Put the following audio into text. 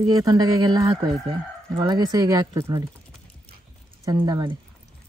ಹೀಗೆ ತೊಂಡೆಕಾಯಿಗೆಲ್ಲ ಹಾಕುವ, ಹೀಗೆ ಒಳಗೆ ಸಹ ಹೀಗೆ ಹಾಕ್ಬೇಕು ನೋಡಿ, ಚಂದ ಮಾಡಿ.